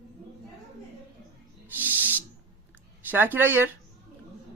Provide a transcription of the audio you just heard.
Şşt. Şakir hayır.